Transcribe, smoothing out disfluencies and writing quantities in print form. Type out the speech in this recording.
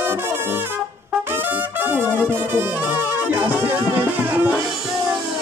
Y así es mi vida, pariente.